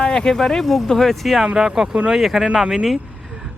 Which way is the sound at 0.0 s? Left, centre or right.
Centre.